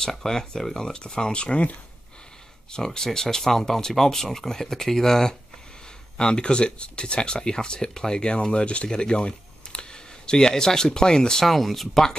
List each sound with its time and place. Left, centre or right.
0.0 s speech: centre; by 1.8 s left
2.7 s speech: centre
6.1 s speech: left
11.4 s speech: centre